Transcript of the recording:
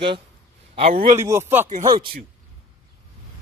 I really will fucking hurt you.